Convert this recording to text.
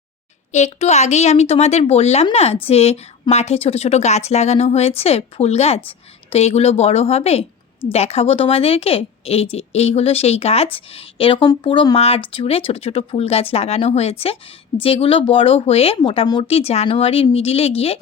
একটু আগেই আমি তোমাদের বললাম না যে মাঠে ছোট ছোট গাছ লাগানো হয়েছে, ফুল গাছ, তো এগুলো বড় হবে, দেখাবো তোমাদেরকে। এই যে এই হলো সেই গাছ, এরকম পুরো মাঠ জুড়ে ছোট ছোট ফুল গাছ লাগানো হয়েছে, যেগুলো বড় হয়ে মোটামুটি জানুয়ারির মিডিলে গিয়ে।